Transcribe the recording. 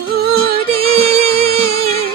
Budi.